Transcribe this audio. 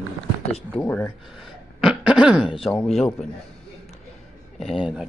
This door is always open, and I